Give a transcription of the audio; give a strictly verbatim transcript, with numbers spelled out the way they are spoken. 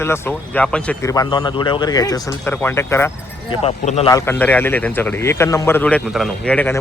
असतो. जे आपण शेतकरी बांधवांना जोड्या वगैरे घ्यायचे असेल तर कॉन्टॅक्ट करा. हे पहा, पूर्ण लाल कंधारी आलेले आहे त्यांच्याकडे. एक नंबर जोड्या आहेत मित्रांनो या ठिकाणी.